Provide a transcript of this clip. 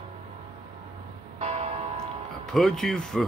I put you first.